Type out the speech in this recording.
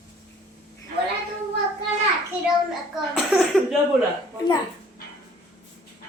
બોલા, તું વકા નાખી દઉં નકર. જા બોલા. ના.